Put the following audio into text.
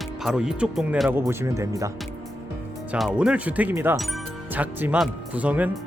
바로 이쪽 동네라고 보시면 됩니다. 자, 오늘 주택입니다. 작지만 구성은